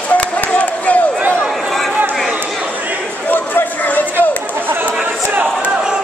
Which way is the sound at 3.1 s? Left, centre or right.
Left.